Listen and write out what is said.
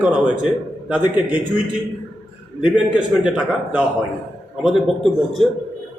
করা হয়েছে, তাদেরকে গ্র্যাচুইটি, লিভ এনক্যাশমেন্টের টাকা দেওয়া হয়নি। আমাদের বক্তব্য হচ্ছে,